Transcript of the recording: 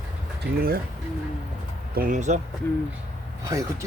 찍는 거야? 동영상? 음. 아, 이거.